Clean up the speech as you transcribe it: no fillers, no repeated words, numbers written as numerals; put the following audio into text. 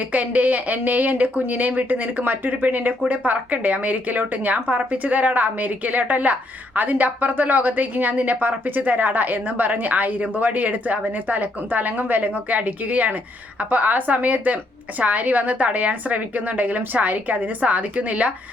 നിനക്ക് എന്നെയും എന്റെ കുഞ്ഞിനെയും വിട്ട് നിനക്ക് മറ്റൊരു പെണ്ണിന്റെ കൂടെ പറക്കണ്ടേ അമേരിക്കയിലോട്ട്? ഞാൻ പറപ്പിച്ചു തരാടാ, അമേരിക്കയിലോട്ടല്ല അതിന്റെ അപ്പുറത്തെ ലോകത്തേക്ക് ഞാൻ നിന്നെ പറപ്പിച്ചു തരാടാ എന്നും പറഞ്ഞ് ആ ഇരുമ്പ് വടിയെടുത്ത് അവനെ തലങ്ങും വിലങ്ങൊക്കെ അടിക്കുകയാണ്. അപ്പോൾ ആ സമയത്ത് ശാരി വന്ന് തടയാൻ ശ്രമിക്കുന്നുണ്ടെങ്കിലും ശാരിക്ക് അതിന് സാധിക്കുന്നില്ല.